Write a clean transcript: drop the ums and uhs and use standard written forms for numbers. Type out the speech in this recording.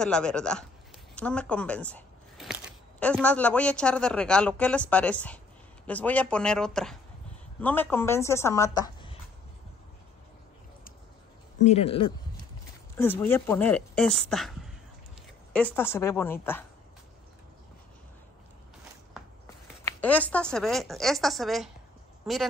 La verdad, no me convence. Es más, la voy a echar de regalo. ¿Qué les parece? Les voy a poner otra. No me convence esa mata. Miren, les voy a poner esta. Esta se ve bonita. Esta se ve. Miren.